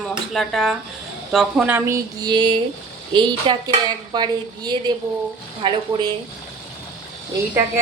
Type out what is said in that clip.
মশলাটা, তখন আমি গিয়ে এইটাকে একবারে দিয়ে দেব ভালো করে। এইটাকে।